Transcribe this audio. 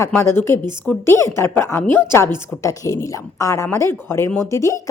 ঠাকমা দাদুকে বিস্কুট দিয়ে তারপর আমিও চা বিস্কুটটা খেয়ে নিলাম। আর আমাদের ঘরের মধ্যে দিয়েই।